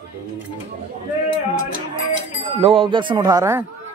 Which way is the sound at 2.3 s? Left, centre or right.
Centre.